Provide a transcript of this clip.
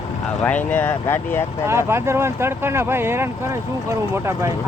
આ ભાઈને ગાડી હાંકતા આ ભાદરવાન તડકાના ભાઈ હેરાન કરે, શું કરવું મોટા ભાઈ?